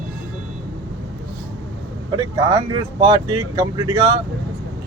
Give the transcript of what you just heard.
మరి కాంగ్రెస్ పార్టీ కంప్లీట్గా.